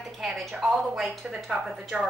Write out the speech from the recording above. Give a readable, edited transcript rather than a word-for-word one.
The cabbage all the way to the top of the jar.